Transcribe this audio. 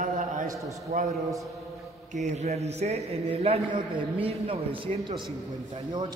A estos cuadros que realicé en el año de 1958.